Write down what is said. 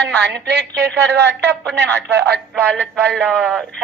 Manipulate చేశారు కాబట్టి అప్పుడు నేను వాళ్ళ వాళ్ళ.